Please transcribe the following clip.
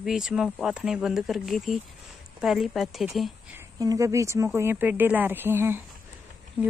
बीच में पाथने बंद कर गई थी, पहले ही पैथे थे। इनके बीच में कोई ये पेड़े ला रखे हैं।